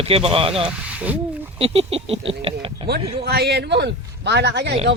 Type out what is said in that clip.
Okay, baka ano ah. Ooh. Galing ni. Mon, hindi ko kaya yan, Mon. Bahala ka dyan. Ikaw.